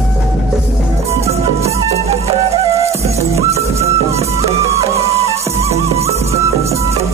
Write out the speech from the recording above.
(no speech)